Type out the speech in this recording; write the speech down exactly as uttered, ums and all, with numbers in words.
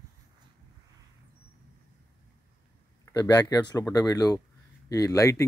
ఇక్కడ back yards లోపల వీళ్ళు ఈ లైటింగ్.